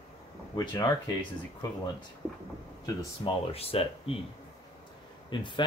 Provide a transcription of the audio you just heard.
which in our case is equivalent to the smaller set E. In fact,